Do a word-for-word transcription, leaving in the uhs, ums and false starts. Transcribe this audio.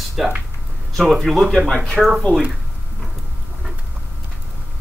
Step. So if you look at my carefully